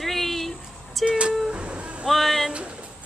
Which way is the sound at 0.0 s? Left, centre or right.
Centre.